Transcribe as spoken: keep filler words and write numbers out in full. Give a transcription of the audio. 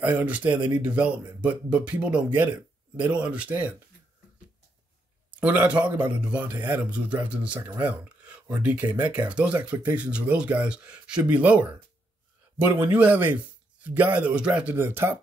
I understand they need development, but, but people don't get it. They don't understand. We're not talking about a Davante Adams who was drafted in the second round or D K Metcalf. Those expectations for those guys should be lower. But when you have a guy that was drafted in the top